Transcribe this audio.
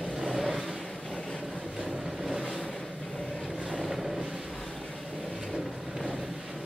(no speech)